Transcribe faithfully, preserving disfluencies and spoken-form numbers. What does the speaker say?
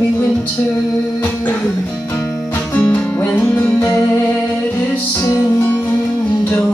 Winter, when the medicine don't.